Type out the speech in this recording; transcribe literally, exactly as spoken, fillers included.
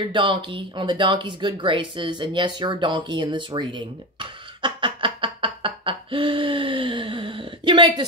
Your donkey, on the donkey's good graces, and yes, you're a donkey in this reading. You make the